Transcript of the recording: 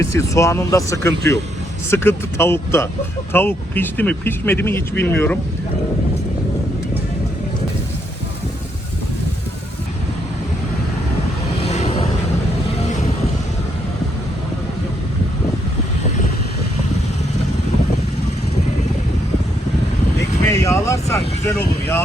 Soğanında sıkıntı yok. Sıkıntı tavukta. Tavuk pişti mi pişmedi mi hiç bilmiyorum. Ekmeği yağlarsan güzel olur. Yağ.